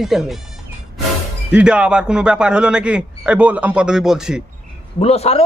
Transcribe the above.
দিতে হবে। ইডা আবার কোনো ব্যাপার হলো নাকি? এই বল, আমি পদবি বলছি। বলো স্যার।